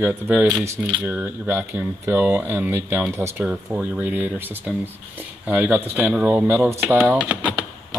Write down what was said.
You at the very least need your vacuum fill and leakdown tester for your radiator systems. You got the standard old metal style.